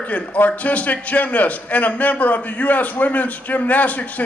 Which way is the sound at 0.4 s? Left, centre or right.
Left.